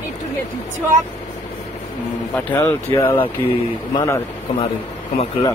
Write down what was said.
Tidur ya di job. Padahal dia lagi kemana kemarin? Ke Magelang.